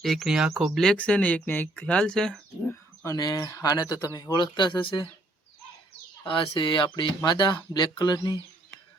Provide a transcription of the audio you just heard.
એકની આંખો બ્લેક છે ને એકની આંખ લાલ છે. અને આને તો તમે ઓળખતા જ હશે. આ છે આપણી માદા બ્લેક કલરની.